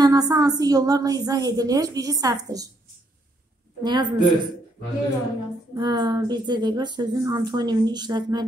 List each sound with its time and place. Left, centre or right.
0.0 s speech: centre
3.8 s a woman's voice: centre
5.8 s speech: centre